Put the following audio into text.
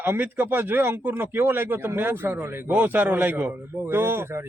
અમિત કપાસ જોયો અંકુરનો, કેવો લાગ્યો તમને? બહુ સારો લાગ્યો. બહુ સારો લાગ્યો. બહુ સારી.